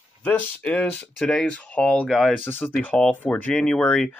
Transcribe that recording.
This is today's haul, guys. This is the haul for January.